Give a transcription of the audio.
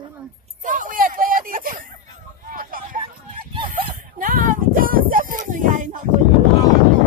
So wait, where you did? No, I'm telling you, you're not going.